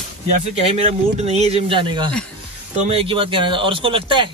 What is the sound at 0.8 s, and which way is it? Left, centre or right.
Speech, centre.